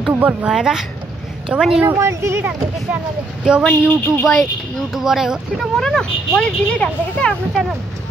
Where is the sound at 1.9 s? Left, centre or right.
Right.